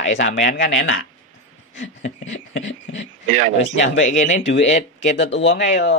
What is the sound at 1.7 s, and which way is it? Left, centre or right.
Speech, left.